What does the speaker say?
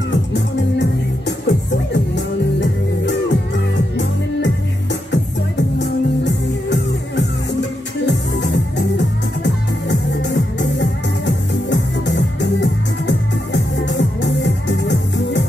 มองนานๆคนสวยต้องมองนานๆมองนานๆคนสวยต้องมองนานๆ